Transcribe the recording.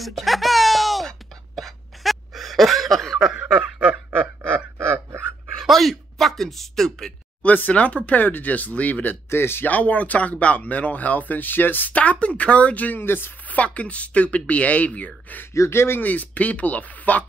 Help! Are you fucking stupid? Listen, I'm prepared to just leave it at this. Y'all want to talk about mental health and shit? Stop encouraging this fucking stupid behavior. You're giving these people a fucking